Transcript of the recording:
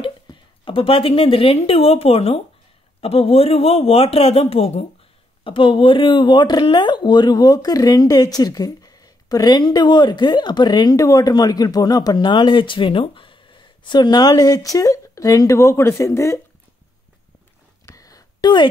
அப்போ பார்த்தீங்கன்னா இந்த ரெண்டு ஓ போகணும். அப்போ ஒரு ஓ வாட்டராக தான் போகும். அப்போ ஒரு வாட்டரில் ஒரு ஓக்கு ரெண்டு ஹெச் இருக்குது. இப்போ ரெண்டு ஓ இருக்குது. அப்போ ரெண்டு வாட்டர் மாலிக்யூல் போகணும். அப்போ நாலு ஹெச் வேணும். ஸோ நாலு ஹெச் ரெண்டு ஓ கூட சேர்ந்து 2H.